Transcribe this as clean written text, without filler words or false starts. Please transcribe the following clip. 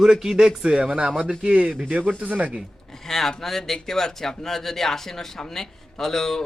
ঘুরে কি দেখছে? মানে আমাদের কি ভিডিও করতেছে নাকি? হ্যাঁ, আপনাদের দেখতে পাচ্ছি। আপনারা যদি আসেন ওর সামনে তাহলে।